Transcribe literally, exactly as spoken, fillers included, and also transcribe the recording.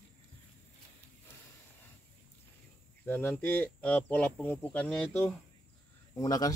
Dan nanti eh, pola pemupukannya itu menggunakan.